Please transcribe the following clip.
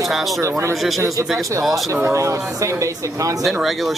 Taster, Wonder Magician is the biggest boss in the world. Same basic concept. Then regular.